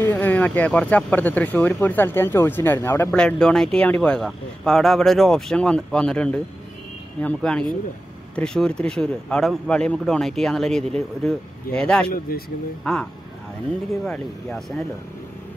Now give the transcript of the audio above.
മറ്റേ കുറച്ച് അപ്പുറത്ത് തൃശ്ശൂർ ഇപ്പോൾ ഒരു സ്ഥലത്ത് ഞാൻ ചോദിച്ചിട്ടുണ്ടായിരുന്നു. അവിടെ ബ്ലഡ് ഡൊണേറ്റ് ചെയ്യാൻ വേണ്ടി പോയതാണ്. അപ്പോൾ അവിടെ ഒരു ഓപ്ഷൻ വന്നിട്ടുണ്ട്. നമുക്ക് വേണമെങ്കിൽ തൃശ്ശൂർ അവിടെ വളി നമുക്ക് ഡൊണേറ്റ് ചെയ്യാന്നുള്ള രീതിയിൽ ഒരു ഏതാ ഉദ്ദേശിക്കുന്നത്? ആ, അതെനിക്ക് വളി ഗ്യാസിനല്ലോ.